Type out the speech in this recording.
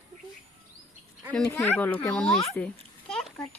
তুমি খেয়ে বলো কেমন হয়েছে।